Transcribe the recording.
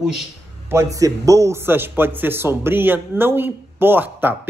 Pode ser bolsas, pode ser sombrinha, não importa.